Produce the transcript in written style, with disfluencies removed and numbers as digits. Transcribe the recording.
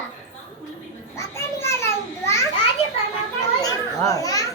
ஆ.